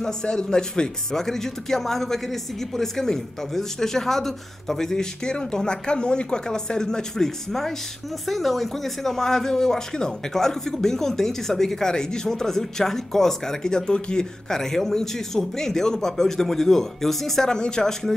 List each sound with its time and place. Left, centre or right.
0.0 s speech: centre
17.5 s speech: centre